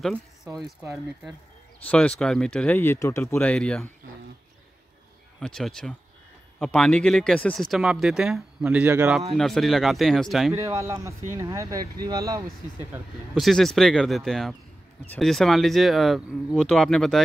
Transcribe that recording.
Total 100 square metre. 100 square metre है ये total पूरा एरिया। हाँ। अच्छा। और पानी के लिए कैसे सिस्टम आप देते हैं? मान लीजिए अगर आप नर्सरी लगाते हैं उस टाइम। स्प्रे वाला मशीन है, बैटरी वाला, उसी से करते हैं। उसी से स्प्रे कर देते हैं आप। अच्छा, जैसे मान लीजिए वो तो आपने बताया।